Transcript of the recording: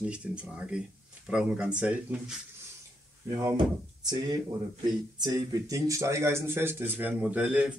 Nicht in Frage. Brauchen wir ganz selten. Wir haben C oder BC bedingt steigeisenfest. Das wären Modelle,